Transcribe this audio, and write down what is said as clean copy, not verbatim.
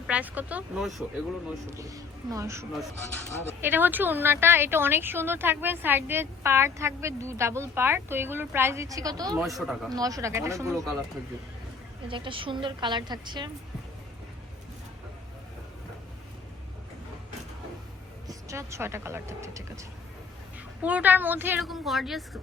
Price কত? 900, এগুলো 900 করে। 900। 900। আর এটা হচ্ছে ওড়নাটা, এটা অনেক সুন্দর থাকবে, সাইড দিয়ে পার থাকবে, ডাবল পার। তো এগুলোর প্রাইস দিচ্ছি কত? 900 টাকা। 900 টাকা। এটা সুন্দর অনেকগুলো কালার থাকবে। এই যে একটা সুন্দর কালার থাকছে, 6টা কালার থাকছে, ঠিক আছে। পুরোটার মধ্যে এরকম গর্জিয়াস।